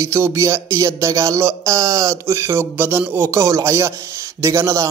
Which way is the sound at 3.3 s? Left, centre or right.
Right.